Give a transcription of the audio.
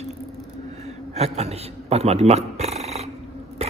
Hört man nicht. Warte mal, die macht.